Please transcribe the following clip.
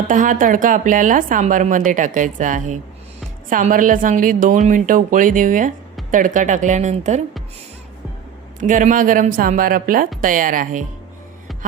आता हा तडका आपल्याला सांबारमध्ये टाकायचा आहे. सांबारला चांगली 2 मिनटं उकळी देऊया. तडका टाकल्यानंतर गरमागरम सांबार आपला तयार आहे.